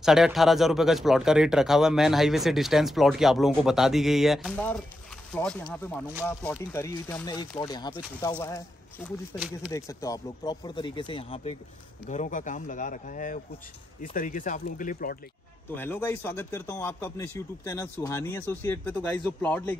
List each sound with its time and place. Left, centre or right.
0.0 s speech: centre; by 15.1 s left
15.7 s speech: centre